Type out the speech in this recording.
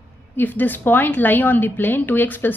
If this point lie on the plane 2x plus